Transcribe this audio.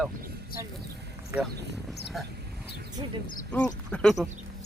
જો.